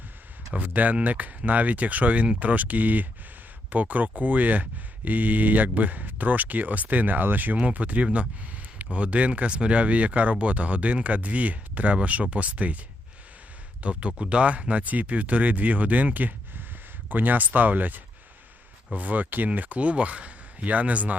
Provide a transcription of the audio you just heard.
В денник, навіть якщо він трошки і покрокує і якби трошки остине, але ж йому потрібно годинка, смотря яка робота, годинка-дві треба, щоб остить. Тобто куди на ці 1,5-2 годинки коня ставлять в кінних клубах, я не знаю.